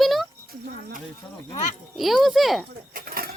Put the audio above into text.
એવું છે.